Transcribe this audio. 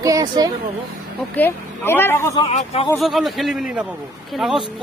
Okay আছে, okay. আমাৰ কাগজৰ কাৰণে খেলি মেলি নাপাব। কাগজ।